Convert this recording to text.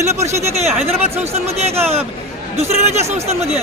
जिल्हा परिषद आहे का हैदराबाद संस्थांमध्ये आहे का दुसऱ्या राज्य संस्थांमध्ये आहे?